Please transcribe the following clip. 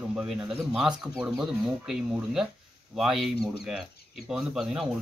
ரொம்பவே நல்லது. மாஸ்க் போடும்போது மூக்கை மூடுங்க, வாயை மூடுங்க. இப்போ வந்து பார்த்தீங்கன்னா உங்களுக்கு.